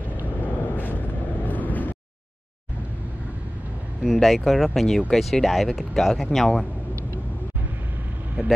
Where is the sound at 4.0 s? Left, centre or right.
Centre.